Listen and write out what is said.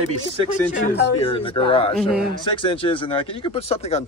Maybe 6 inches here in the garage. 6 inches, and you can put something on.